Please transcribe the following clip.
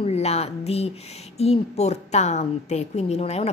Nulla di importante, quindi non è una